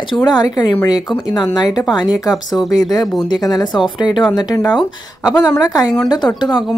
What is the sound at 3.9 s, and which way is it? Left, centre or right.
Speech, left.